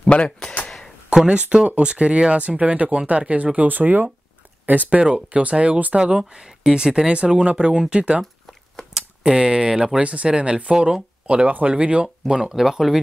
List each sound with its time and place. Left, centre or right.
0.1 s speech: left
0.7 s a sound: centre
1.1 s speech: right
5.1 s speech: right
5.9 s speech: right
8.9 s speech: centre
11.4 s speech: right
11.7 s speech: right; by 13.0 s centre